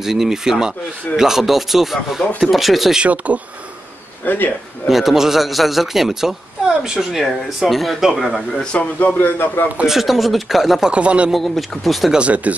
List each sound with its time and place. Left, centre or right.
0.0 s speech: centre
3.3 s speech: right
4.2 s speech: left
4.8 s speech: centre
8.7 s a man's voice: left
9.8 s speech: centre
10.9 s speech: right
11.3 s speech: centre
12.1 s speech: right